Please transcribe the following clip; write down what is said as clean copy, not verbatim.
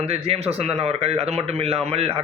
வந்து ஜேம்ஸ் வசந்தன் அவர்கள், அது மட்டும் இல்லாமல்.